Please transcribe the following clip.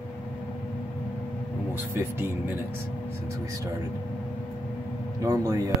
Almost 15 minutes since we started. Normally,